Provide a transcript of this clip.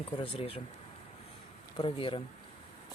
Розріжемо. Провіримо.